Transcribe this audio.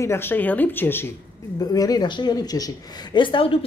نەخشەی هێڵی بکێشین، وێنەی نەخشەی هێڵی بکێشین. ئێستا ئەو دوو.